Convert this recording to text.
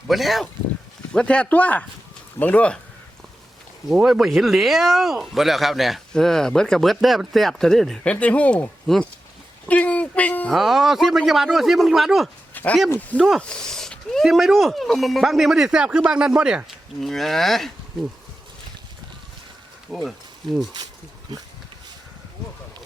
เบิดแล้ว เบิดแท้ตัว เบิ่งดู โอ้ยบ่เห็นแล้ว เบิดแล้วครับเนี่ย เออเบิดกับเบิดเด้อมันแซ่บเถอะเด้อ เห็นแต่หู อืม จิงปิง อ๋อซิมมันกี่บาทดูซิมมันกี่บาทดูซิมดูซิมไม่ดูบางนี่มันได้แซ่บคือบางนั้นบ่เนี่ย นะโอ้ย อืม